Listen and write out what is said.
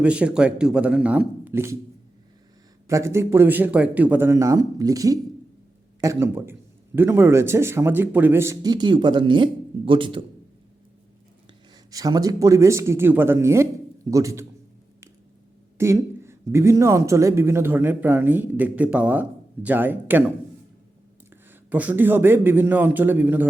পরিবেশের কয়েকটি উপাদানের নাম লিখি। প্রাকৃতিক পরিবেশের কয়েকটি উপাদানের নাম লিখি 1 নম্বরে। 2 নম্বরে রয়েছে সামাজিক পরিবেশ কি কি উপাদান নিয়ে গঠিত। সামাজিক পরিবেশ কি কি উপাদান নিয়ে গঠিত। 3, বিভিন্ন অঞ্চলে বিভিন্ন ধরনের প্রাণী দেখতে পাওয়া যায় কেন? প্রশ্নটি হবে বিভিন্ন অঞ্চলে বিভিন্ন ধরনের।